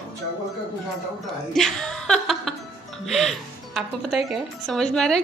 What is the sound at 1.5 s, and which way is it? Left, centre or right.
Speech, centre.